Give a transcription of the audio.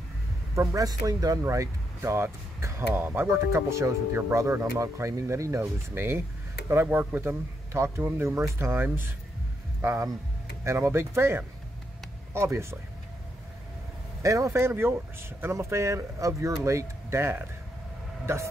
From WrestlingDoneRight.com. I worked a couple shows with your brother, and I'm not claiming that he knows me, but I worked with him, talked to him numerous times, and I'm a big fan, obviously. And I'm a fan of yours, and I'm a fan of your late dad, Dusty.